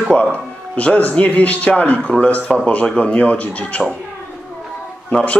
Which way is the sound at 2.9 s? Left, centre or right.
Left.